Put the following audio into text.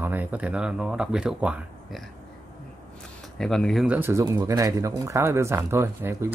Này có thể nó đặc biệt hiệu quả. Thế còn cái hướng dẫn sử dụng của cái này thì nó cũng khá là đơn giản thôi. Đấy, quý.